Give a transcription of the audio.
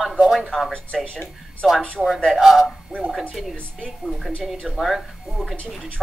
Ongoing conversation. So I'm sure that we will continue to speak, we will continue to learn, we will continue to try.